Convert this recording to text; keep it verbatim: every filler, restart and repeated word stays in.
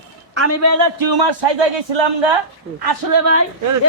আমি ভাই একটা টিউমার সাইজা গেছিলাম গা। আসলে ভাই।